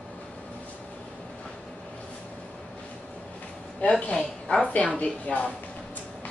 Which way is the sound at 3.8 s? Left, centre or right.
Left.